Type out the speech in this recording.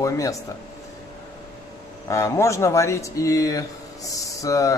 Места. Можно варить и с